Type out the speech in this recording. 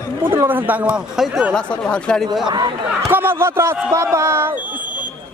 मुटु लडान बाङमा खै त्यो होला सर खेलाडी गयो। कमल गतराज बाबा।